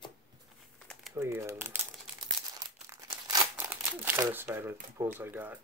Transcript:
Really satisfied with the pulls I got.